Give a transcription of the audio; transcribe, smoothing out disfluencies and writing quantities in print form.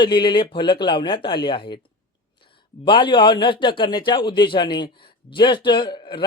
लिहिलेले फलक लावण्यात आले आहेत. बालविवाह नष्ट करण्याच्या उद्देशाने ज्येष्ठ.